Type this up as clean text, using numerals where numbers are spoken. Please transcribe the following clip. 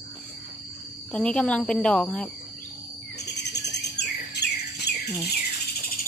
ตอนนี้กำลังเป็นดอกนะครับ